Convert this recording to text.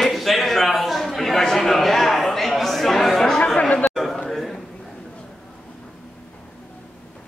Safe travels. Are you guys in? Yeah, thank you so much.